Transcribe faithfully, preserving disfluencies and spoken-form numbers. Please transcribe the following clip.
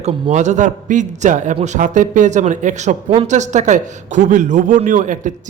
মজাদার পিৎজা এবং সাথে পেয়ে যাবেন একশো পঞ্চাশ টাকায় খুবই লোভনীয় একটি।